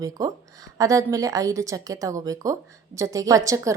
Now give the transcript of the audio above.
ಅದಾದಮೇಲೆ 5 ಚಕ್ಕೆ ತಗೋಬೇಕು. ಜೊತೆಗೆ ಪಚ್ಚ.